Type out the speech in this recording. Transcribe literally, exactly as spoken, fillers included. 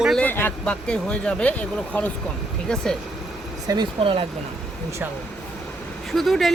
করলে এক বাক্যে হয়ে যাবে, এগুলো খরচ কম, ঠিক আছে? সেমিস পরা লাগবে না ইনশাল্লাহ। শুধু।